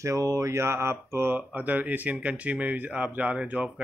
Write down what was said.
से हो या आप other Asian country में भी आप जा रहे हैं जॉब।